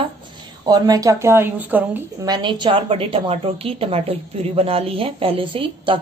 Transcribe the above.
और मैं क्या क्या यूज़ करूंगी, मैंने 4 बड़े टमाटरों की टमाटो प्यूरी बना ली है पहले से ही, ताकि।